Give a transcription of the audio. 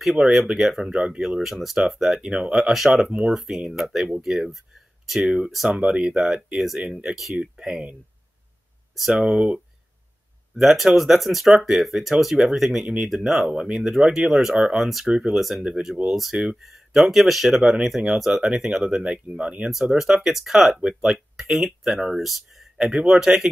people are able to get from drug dealers and the stuff that, you know, a shot of morphine that they will give to somebody that is in acute pain. So that's instructive. It tells you everything that you need to know. I mean, the drug dealers are unscrupulous individuals who don't give a shit about anything else, anything other than making money. And so their stuff gets cut with like paint thinners, and people are taking